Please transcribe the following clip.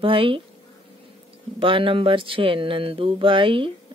ભાઈ, બ નંબર છે નંદુબાઈ.